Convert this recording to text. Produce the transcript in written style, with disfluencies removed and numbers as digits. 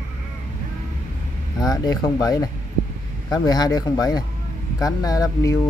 D07 này, cán 12 D07 này, cán W.